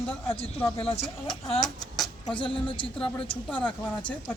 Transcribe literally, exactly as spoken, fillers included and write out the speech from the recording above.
અંદર આ ચિત્રો આપેલા છે. હવે આ પઝલની અંદર ચિત્ર આપણે છૂટા રાખવાના છે.